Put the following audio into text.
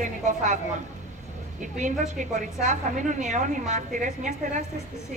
Ελληνικό θαύμα. Η Πίνδος και η Κορυτσά θα μείνουν οι αιώνιοι μάρτυρες μιας τεράστιας θυσίας.